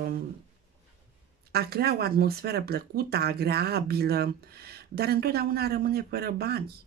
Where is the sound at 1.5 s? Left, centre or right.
Right.